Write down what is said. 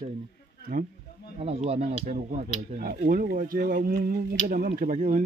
Ana zuwa nan a sayar, kuna kai bakin? Wani ko ce mun ga da mu kai baki wani.